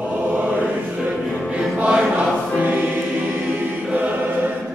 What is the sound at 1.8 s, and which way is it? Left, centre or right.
Choir, centre.